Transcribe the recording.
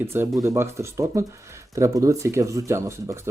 Це буде Бакстер Стокман. Треба подивитися, яке взуття носить Бакстер.